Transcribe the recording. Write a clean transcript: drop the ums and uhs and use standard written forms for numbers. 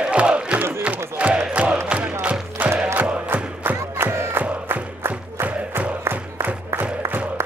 Igazi jó az.